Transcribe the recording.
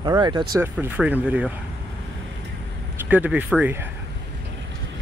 All right, that's it for the freedom video. It's good to be free.